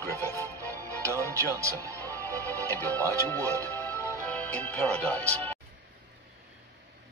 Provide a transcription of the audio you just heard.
Griffith, Don Johnson, and Elijah Wood in Paradise.